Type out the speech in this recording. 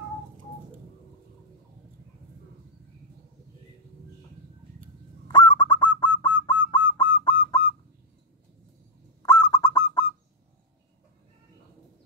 (no speech)